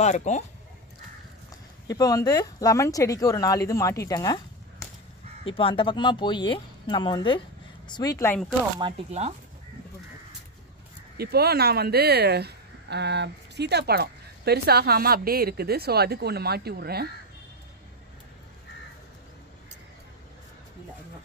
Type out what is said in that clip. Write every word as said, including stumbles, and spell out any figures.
இருக்கும். இப்போ வந்து லெமன் செடிக்கு ஒரு நாலு இது மாட்டிட்டேங்க. இப்போ அந்த பக்கமாக போய் நம்ம வந்து ஸ்வீட் லைமுக்கு மாட்டிக்கலாம். இப்போது நான் வந்து சீதாப்பழம் பெருசாகாமல் அப்படியே இருக்குது. ஸோ அதுக்கு ஒன்று மாட்டி விட்றேன்.